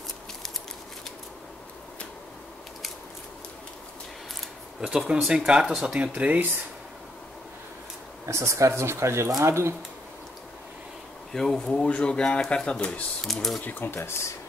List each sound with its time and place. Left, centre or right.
4.8 s speech: centre
5.9 s speech: right
8.3 s speech: right
11.3 s speech: centre
13.2 s speech: centre
13.7 s speech: left
13.9 s speech: left